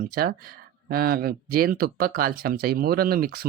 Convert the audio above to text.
ಚಮಚ, ಜೇನುತುಪ್ಪ ಕಾಲು ಚಮಚ, ಈ ಮೂರನ್ನು ಮಿಕ್ಸ್.